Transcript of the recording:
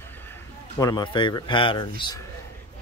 One of my favorite patterns.